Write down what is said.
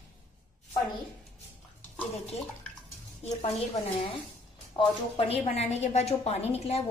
पनीर। ये देखिए, ये पनीर बनाया है और जो पनीर बनाने के बाद जो पानी निकला है वो।